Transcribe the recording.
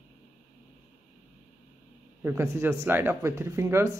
You can see just slide up with three fingers.